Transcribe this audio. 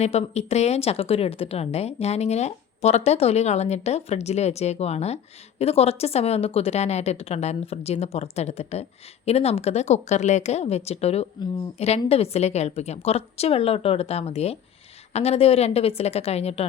ഇപ്പം ഇത്രയും ചക്കക്കുരു എടുത്തിട്ടുണ്ട്. ഞാനിങ്ങനെ പുറത്തെ തൊലി കളഞ്ഞിട്ട് ഫ്രിഡ്ജിൽ വെച്ചേക്കുവാണ്. ഇത് കുറച്ച് സമയം ഒന്ന് കുതിരാനായിട്ട് ഇട്ടിട്ടുണ്ടായിരുന്നു ഫ്രിഡ്ജിൽ നിന്ന് പുറത്തെടുത്തിട്ട്. ഇനി നമുക്കത് കുക്കറിലേക്ക് വെച്ചിട്ടൊരു 2 വിസിൽ കേൾപ്പിക്കാം. കുറച്ച് വെള്ളം ഇട്ട് കൊടുത്താൽ മതിയേ. അങ്ങനെ ഒരു 2 വിസിലൊക്കെ കഴിഞ്ഞിട്ടുണ്ട്.